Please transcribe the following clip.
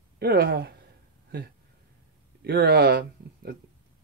You're.